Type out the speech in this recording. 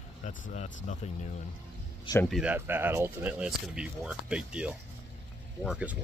That's nothing new and shouldn't be that bad. Ultimately, it's going to be work. Big deal. Work is work.